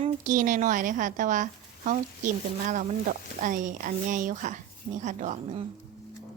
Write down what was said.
กีน้อยๆเลยค่ะ แต่ว่าเขาจิ้มขึ้นมาแล้วมันดอกไออันใหญ่อยู่ค่ะ นี่ค่ะดอกหนึ่ง